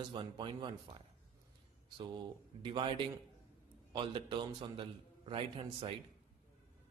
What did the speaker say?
1.15. So dividing all the terms on the right hand side.